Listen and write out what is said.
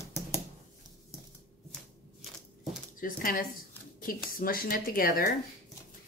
Just kind of keep smushing it together.